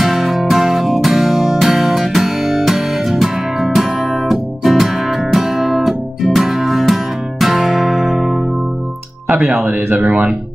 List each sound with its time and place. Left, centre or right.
0.0 s music: centre
9.7 s speech: right